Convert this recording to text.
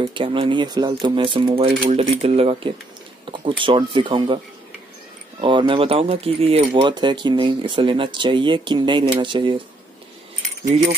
Camera नहीं है फ़िलहाल, तो मैं इसे मोबाइल होल्डर इधर लगा के आपको कुछ शॉर्ट्स दिखाऊंगा और मैं बताऊंगा कि ये वर्थ है कि नहीं, इसे लेना चाहिए कि नहीं लेना चाहिए। वीडियो।